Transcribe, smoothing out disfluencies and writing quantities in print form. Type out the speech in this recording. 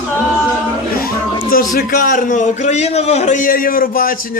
То шикарно! Україна виграє Євробачення.